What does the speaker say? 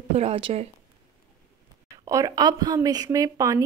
ऊपर आ जाए। और अब हम इसमें पानी।